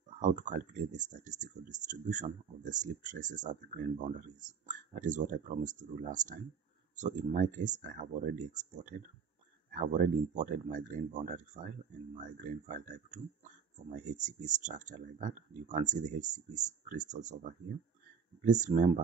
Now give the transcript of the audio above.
How to calculate the statistical distribution of the slip traces at the grain boundaries. That is what I promised to do last time. So in my case, I have already imported my grain boundary file and my grain file type 2 for my HCP structure like that. You can see the HCP crystals over here. Please remember,